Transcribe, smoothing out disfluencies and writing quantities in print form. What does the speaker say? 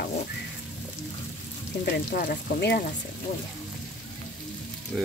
Sabor. Siempre en todas las comidas la cebolla.